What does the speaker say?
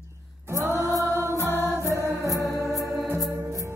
Oh, Mother.